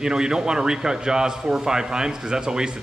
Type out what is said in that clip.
You know, you don't want to recut jaws 4 or 5 times because that's a waste of